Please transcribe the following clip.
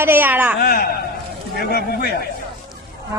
这样了。哎，100块不贵。